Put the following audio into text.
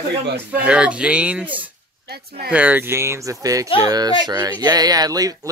Pair of jeans. That's Pair of jeans, a fix, yes, right. Yeah, leave.